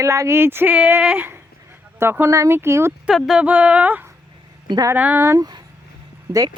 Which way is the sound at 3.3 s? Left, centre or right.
Centre.